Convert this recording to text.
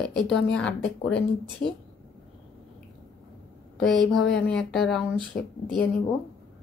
এই তো আমি অর্ধেক করে নিচ্ছি। তো এইভাবে আমি একটা রাউন্ড শেপ দিয়ে নিব।